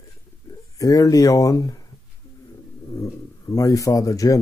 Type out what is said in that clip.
Early on, my father, Jim,